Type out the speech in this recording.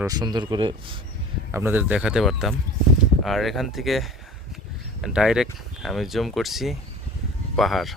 সুন্দর করে আপনাদের দেখাতে পারতাম। আর এখান থেকে ডাইরেক্ট আমি জুম করছি পাহাড়।